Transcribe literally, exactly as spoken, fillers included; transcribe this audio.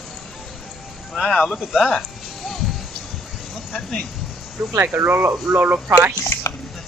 Wow, look at that. What's happening? Look like a roller roller price.